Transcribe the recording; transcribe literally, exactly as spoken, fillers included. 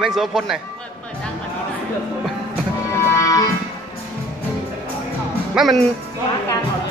เพลงสุรพลหน่อย เปิดเปิดดังกว่านี้หน่อย ไม่มัน